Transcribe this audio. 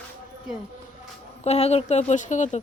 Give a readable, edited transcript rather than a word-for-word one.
কে? কয় হাগর কয় পরিষ্কার করতো।